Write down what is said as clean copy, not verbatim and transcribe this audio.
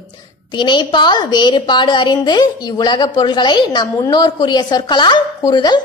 திணைப்பால் வேறுபாடு அறிந்து இவ்வுலகப் பொருள்களை நம் முன்னோர் கூறிய சொற்களால் கூறுதல்.